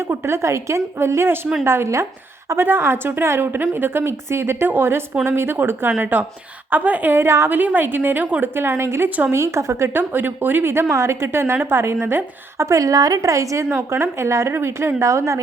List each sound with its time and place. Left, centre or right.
0.0 s a woman's voice: right
7.6 s a woman's voice: right
9.0 s a woman's voice: centre
9.3 s speech: right
13.7 s speech: right